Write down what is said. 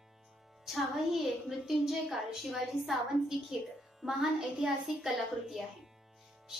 छावा ही एक मृत्युंजयकार शिवाजी सावंत लिखित महान ऐतिहासिक कलाकृती आहे.